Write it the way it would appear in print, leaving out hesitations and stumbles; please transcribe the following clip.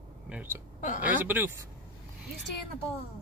There's a Bidoof. You stay in the ball.